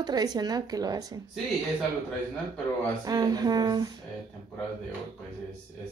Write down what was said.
Tradicional que lo hacen. Sí, es algo tradicional, pero así en estas temporadas de hoy, pues es.